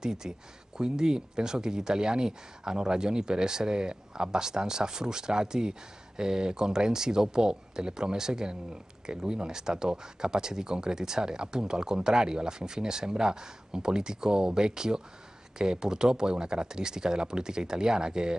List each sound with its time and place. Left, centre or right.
0.0 s speech: centre